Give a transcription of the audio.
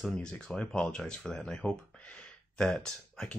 The music, so I apologize for that, and I hope that I can.